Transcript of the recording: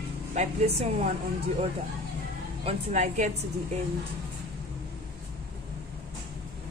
by placing one on the other until I get to the end.